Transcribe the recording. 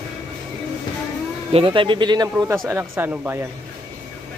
Doon na tayo bibili ng prutas, anak, sa ano bayan.